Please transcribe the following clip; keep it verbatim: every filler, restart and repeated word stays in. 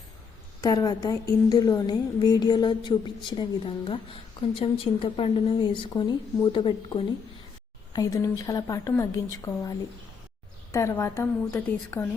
తర్వాత ఇందులోనే వీడియోలో చూపించిన విధంగా కొంచెం చింతపండును వేసుకొని మూత పెట్టుకొని ఐదు నిమిషాల పాటు మగ్గించుకోవాలి. తర్వాత మూత తీసుకొని.